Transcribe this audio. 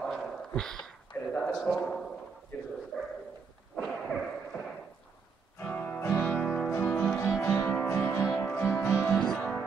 Χαιρετάτε σώμα και ζωή.